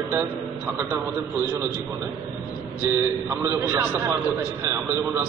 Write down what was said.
থাকাটা আমাদের প্রয়োজনীয় জীবনে, যে আমরা যখন রাস্তা পার হচ্ছি, হ্যাঁ, আমরা যখন রাস্তা